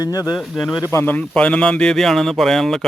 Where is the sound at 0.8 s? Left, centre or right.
Left.